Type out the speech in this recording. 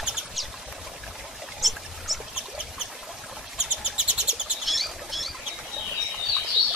(no speech)